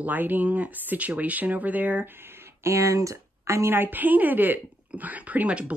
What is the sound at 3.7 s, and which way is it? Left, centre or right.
A woman's voice, right.